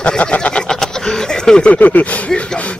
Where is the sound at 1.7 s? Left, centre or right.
Left.